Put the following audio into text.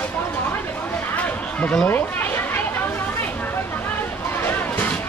1គីឡូ។